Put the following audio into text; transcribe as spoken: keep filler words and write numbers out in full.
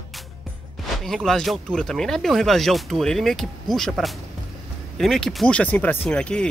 Tem regulagem de altura também, não é bem um regulagem de altura, ele meio que puxa para... Ele meio que puxa assim pra cima, aqui.